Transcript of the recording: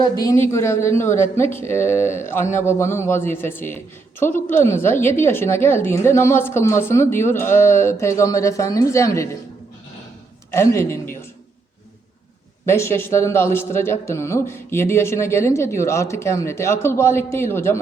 Dini görevlerini öğretmek anne babanın vazifesi. Çocuklarınıza 7 yaşına geldiğinde namaz kılmasını diyor Peygamber Efendimiz emredin. Emredin diyor. 5 yaşlarında alıştıracaktın onu. 7 yaşına gelince diyor artık emret. Akıl balik değil hocam.